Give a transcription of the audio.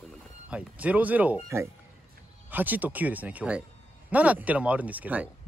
はい、008と9ですね、今日。はい。 7ってのもあるんですけど、はい。